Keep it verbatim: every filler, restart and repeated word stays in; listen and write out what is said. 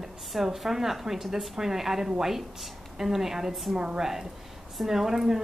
So from that point to this point, I added white, and then I added some more red. So now what I'm gonna